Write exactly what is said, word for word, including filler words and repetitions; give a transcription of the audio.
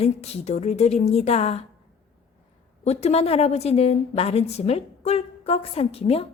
기도를 드립니다. 오트만 할아버지는 마른 침을 꿀꺽 삼키며.